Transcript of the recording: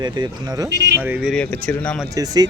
అయితే చెప్తున్నారు. మరి వీరి యొక్క చిరునామా వచ్చేసి.